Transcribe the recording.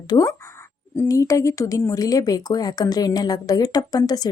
ನೀಟಾಗಿ ತುದಿನ ಮುರಿಲೇಬೇಕು, ಯಾಕಂದರೆ ಎಣ್ಣೆಲಿ ಹಾಕಿದಾಗೆ ಟಪ್ ಅಂತ.